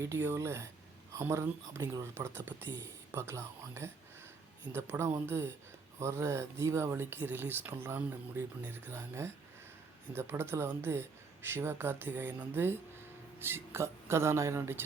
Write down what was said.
வீடியோவில் அமரன் அப்படிங்கிற ஒரு படத்தை பற்றி பார்க்கலாம் வாங்க. இந்த படம் வந்து வர்ற தீபாவளிக்கு ரிலீஸ் பண்ணலான்னு முடிவு பண்ணியிருக்கிறாங்க. இந்த படத்தில் வந்து சிவ கார்த்திகேயன் வந்து கதாநாயகன் நடிச்சு.